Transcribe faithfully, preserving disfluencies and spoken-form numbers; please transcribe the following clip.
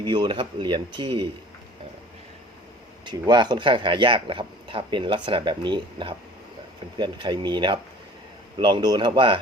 วิวนะครับเหรียญที่ ถือว่าค่อนข้างหายากนะครับ ถ้าเป็นลักษณะแบบนี้นะครับ เพื่อนๆใครมีนะครับ ลองดูนะครับว่า